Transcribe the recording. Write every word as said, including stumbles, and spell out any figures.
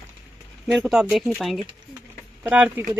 मेरे को तो आप देख नहीं पाएंगे, पर आरती को।